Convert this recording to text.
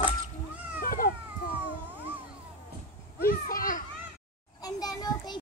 And then okay.